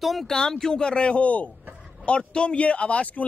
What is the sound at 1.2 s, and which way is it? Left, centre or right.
Speech, left.